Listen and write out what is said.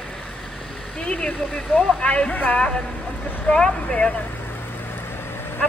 Die, die sowieso alt waren und gestorben wären.